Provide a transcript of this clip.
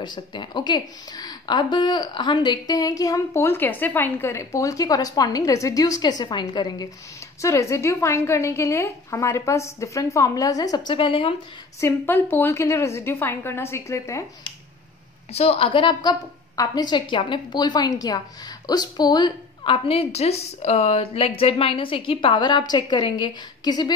कर सकते हैं। ओके, अब हम देखते हैं कि हम पोल कैसे फाइंड करें, पोल के कॉरेस्पॉन्डिंग रेजिड्यूज कैसे फाइंड करेंगे। सो रेजिड्यू फाइंड करने के लिए हमारे पास डिफरेंट फॉर्मूलाज हैं। सबसे पहले हम सिंपल पोल के लिए रेजिड्यू फाइंड करना सीख लेते हैं। सो अगर आपने चेक किया, आपने पोल फाइंड किया, उस पोल आपने जिस like z minus ए की पावर आप चेक करेंगे किसी भी।